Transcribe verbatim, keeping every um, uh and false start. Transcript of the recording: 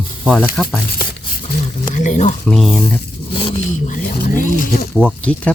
พอแล้วครับไป เข้ามาประมาณเลยเนาะ แมนครับ อุ้ยมาแล้วมาแล้ว เห็ดปวกกิ๊กครับ